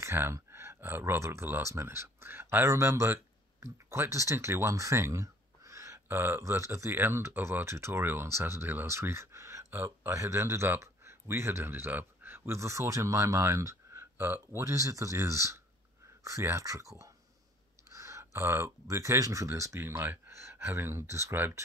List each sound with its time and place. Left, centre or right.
0.0 s speech: right
6.1 s speech: right
17.9 s speech: right